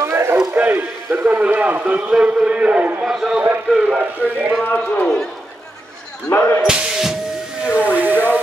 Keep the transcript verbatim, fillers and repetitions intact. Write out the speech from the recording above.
Oké, daar komen ze aan. De local hero, Marcel van Keulen, Punny van Azelo. Mark Leroy, die.